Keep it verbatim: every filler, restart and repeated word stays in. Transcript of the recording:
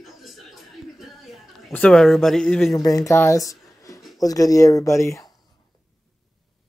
What's up, everybody? Even your main guys. What's good, everybody?